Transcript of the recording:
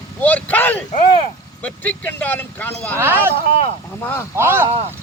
ஒரு கால் வெற்றி கண்டாலும் காணுவார். மாமா.